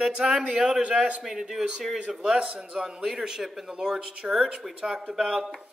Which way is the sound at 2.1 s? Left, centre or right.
Right.